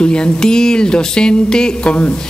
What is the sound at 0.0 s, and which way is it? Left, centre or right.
Speech, centre.